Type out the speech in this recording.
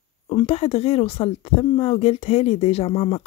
ومن بعد غير وصلت ثم وقالتها لي déjà ماما.